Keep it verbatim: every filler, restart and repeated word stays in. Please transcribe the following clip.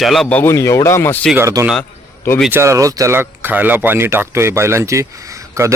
त्याला बघून एवढा मस्ती करतो ना तो बिचारा. रोज त्याला खायला पाणी टाकतोय. बैलांची कदर.